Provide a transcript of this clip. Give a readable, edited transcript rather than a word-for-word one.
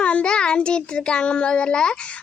வந்து அரைஞ்சிட்டு இருக்காங்க முதல்ல.